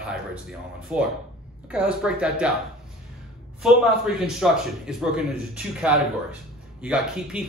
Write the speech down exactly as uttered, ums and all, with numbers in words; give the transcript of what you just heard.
Hybrids, the All on four. Okay, let's break that down. Full mouth reconstruction is broken into two categories. You got P.